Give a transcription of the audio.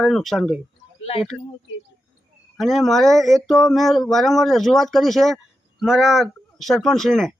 નુકસાન ગયું એટલે. અને મારે એક તો મેં વારંવાર રજૂઆત કરી છે મારા સરપંચશ્રીને.